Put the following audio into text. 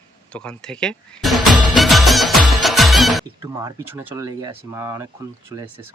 দোকান থেকে। একটু মার পিছনে চলে লেগে আসি, মা অনেকক্ষণ চলে এসেছে।